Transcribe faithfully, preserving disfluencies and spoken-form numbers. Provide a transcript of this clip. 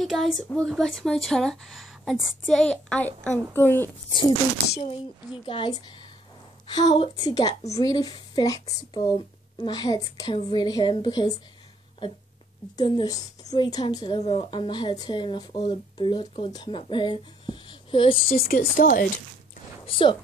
Hey guys, welcome back to my channel, and today I am going to be showing you guys how to get really flexible. My head's kind of really hurting because I've done this three times in a row and my head's hurting off all the blood going to my brain. So let's just get started. So.